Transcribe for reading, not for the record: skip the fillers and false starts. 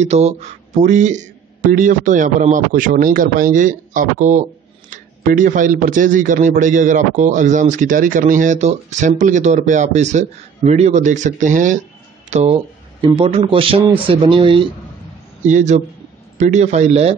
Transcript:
तो पूरी PDF तो यहाँ पर हम आपको शो नहीं कर पाएंगे, आपको PDF file purchase ही करनी पड़ेगी अगर आपको एग्ज़ाम्स की तैयारी करनी है। तो सैंपल के तौर पे आप इस वीडियो को देख सकते हैं। तो इम्पोर्टेंट क्वेश्चन से बनी हुई ये जो PDF file है।